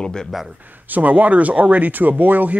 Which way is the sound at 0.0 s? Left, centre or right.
Centre.